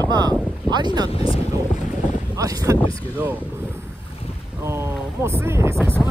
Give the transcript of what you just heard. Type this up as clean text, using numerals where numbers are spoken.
まあ、ありなんですけど、もうすでにですね、その